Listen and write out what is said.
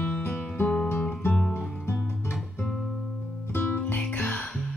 내가.